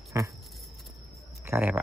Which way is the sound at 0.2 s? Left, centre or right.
Centre.